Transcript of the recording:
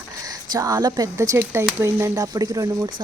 చాలా పెద్ద చెట్టు అయిపోయిందండి. అప్పటికి 2-3.